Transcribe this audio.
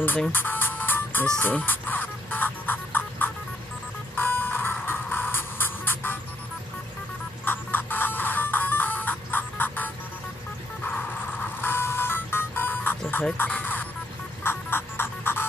Something. Let me see. What the heck?